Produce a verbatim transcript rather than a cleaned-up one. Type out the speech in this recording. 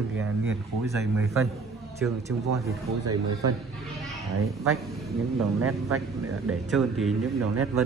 Thì liền khối dày mười phân, trường trương voi thì khối dày mười phân. Đấy, vách những đường nét vách để trơn thì những đường nét vân.